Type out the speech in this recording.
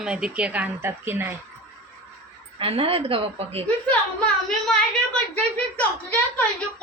माहिती केक आणतात की नाही. आणणार आहेत का बाप्पा केक? मी माझ्या बर्थडेचे चॉकलेट पाहिजे.